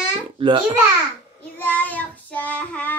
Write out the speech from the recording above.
لا. إذا يغشاها.